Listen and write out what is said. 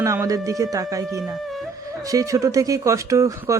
আমাদের দিকে তাকায় কি না। সেই ছোট থেকেই কষ্ট।